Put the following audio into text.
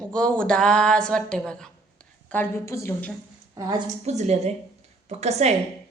उगं उदास वाटतंय बघा. काल बी पुजलं होतं आणि आज बी पुजलेलं आहे. पण कसं आहे?